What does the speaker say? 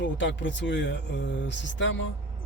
Отак працює система.